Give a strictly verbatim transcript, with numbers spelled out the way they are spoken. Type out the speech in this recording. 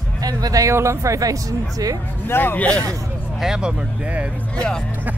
And were they all on probation too? No. Yeah, half of them are dead. Yeah.